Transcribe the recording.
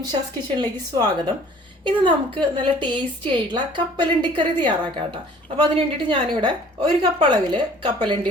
ഷാസ് കിച്ചണിലേക്ക് സ്വാഗതം. ഇന്ന് നമുക്ക് നല്ല ടേസ്റ്റി ആയിട്ടുള്ള കപ്പലണ്ടിക്കറി തയ്യാറാക്കാം കേട്ടോ. അപ്പോൾ അതിന് വേണ്ടിയിട്ട് ഞാനിവിടെ ഒരു കപ്പ് അളവിൽ കപ്പലണ്ടി